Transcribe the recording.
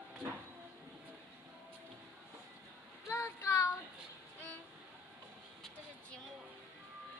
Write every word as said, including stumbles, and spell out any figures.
乐高，嗯，这是积木。